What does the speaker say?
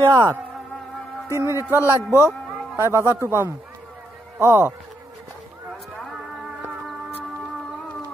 আর 3 minute মান লাগবো, তাই বাজাৰটো পাম। অ।